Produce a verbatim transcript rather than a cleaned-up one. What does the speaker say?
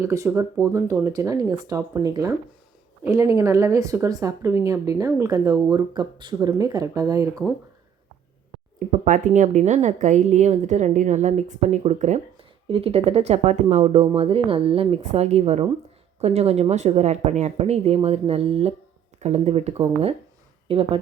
உங்களுக்கு சுகர் போதும்னு தோணுச்சுன்னா நீங்கள் ஸ்டாப் பண்ணிக்கலாம். இல்லை நீங்கள் நல்லாவே சுகர் சாப்பிடுவீங்க அப்படின்னா உங்களுக்கு அந்த ஒரு கப் சுகருமே கரெக்டாக தான் இருக்கும். இப்போ பார்த்தீங்க அப்படின்னா நான் கையிலேயே வந்துட்டு ரெண்டையும் நல்லா மிக்ஸ் பண்ணி கொடுக்குறேன். இது கிட்டத்தட்ட சப்பாத்தி மாவு டோ மாதிரி நல்லா மிக்ஸ் ஆகி வரும். கொஞ்சம் கொஞ்சமாக சுகர் ஆட் பண்ணி ஆட் பண்ணி இதே மாதிரி நல்லா கலந்து விட்டுக்கோங்க. இப்போ.